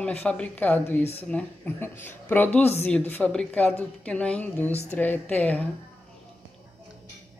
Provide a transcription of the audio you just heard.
É fabricado isso, né? Produzido, fabricado porque não é indústria, é terra.